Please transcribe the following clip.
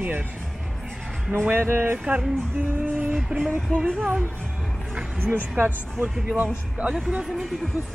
Não era carne de primeira qualidade. Os meus bocados de porco, havia lá uns bocados. Olha, curiosamente, aquilo que eu